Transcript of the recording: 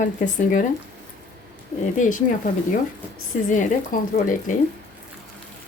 Kalitesine göre değişim yapabiliyor. Siz yine de kontrol ekleyin.